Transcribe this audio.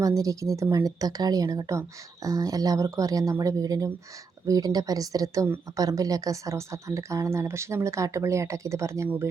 വന്നിരിക്കുന്നത് മണിത്തക്കാളിയാണ് കേട്ടോ. എല്ലാവർക്കും അറിയാം, നമ്മുടെ വീടിന്റെ പരിസരത്തും പറമ്പിലൊക്കെ സർവ്വസാധാരണ കാണുന്നതാണ്. പക്ഷെ നമ്മൾ കാട്ടുപള്ളിയായിട്ടൊക്കെ ഇത് പറഞ്ഞ് അങ്ങ്.